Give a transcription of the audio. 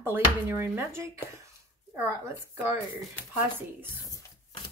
Believe in your own magic. All right, let's go. Pisces.